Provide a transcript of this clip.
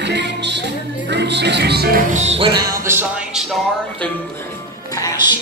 Well, now the sights start through past.